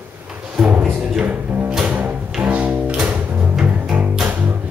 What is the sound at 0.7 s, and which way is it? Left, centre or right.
Music, right.